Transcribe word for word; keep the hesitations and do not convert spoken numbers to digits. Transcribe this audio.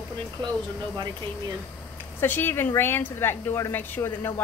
Open and close and nobody came in. So she even ran to the back door to make sure that nobody.